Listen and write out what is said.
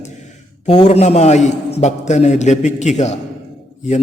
പൂർണ്ണമായി ഭക്തന് ലഭിക്കുക.